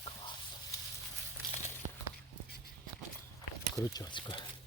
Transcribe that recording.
Клас. Крутяцько.